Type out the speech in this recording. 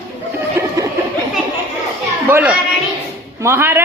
બોલો. મહારાણી.